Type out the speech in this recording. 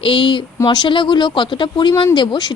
এই মশলাগুলো কতটা পরিমাণ দেবো।